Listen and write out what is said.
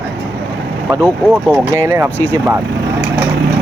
ปลาดุกโอ้ตัวบักใหญ่เลยครับ40 บาท